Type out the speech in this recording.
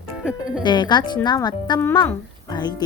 내가 지나왔던 멍.